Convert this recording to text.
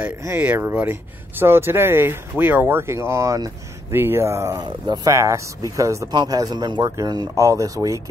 Hey everybody. So today we are working on the FASS because the pump hasn't been working all this week.